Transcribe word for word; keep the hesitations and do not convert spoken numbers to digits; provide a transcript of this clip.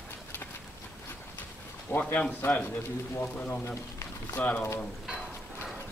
Walk down beside it, Jesse. Just walk right on down beside all of them.